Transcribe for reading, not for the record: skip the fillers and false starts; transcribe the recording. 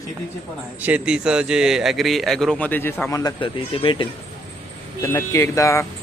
शेतीचे पण आहे. शेतीचं जे ॲग्रोमध्ये जे सामान लागतं ते इथे भेटेल. तर नक्की एकदा.